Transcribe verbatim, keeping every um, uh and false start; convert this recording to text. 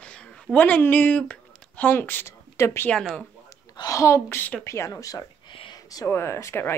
When a noob honks the piano. Hogs the piano, sorry. So uh, let's get right.